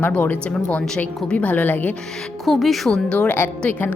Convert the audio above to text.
আমার বরের যেমন বনসাই খুবই ভালো লাগে, খুবই সুন্দর, এত এখান।